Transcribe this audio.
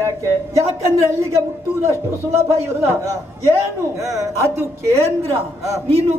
ಯಾಕಂದ್ರೆ ಅಲ್ಲಿಗೆ ಮುಟ್ಟುವುದಷ್ಟು ಸುಲಭ ಇಲ್ಲ. ಏನು ಅದು ಕೇಂದ್ರ. ನೀನು.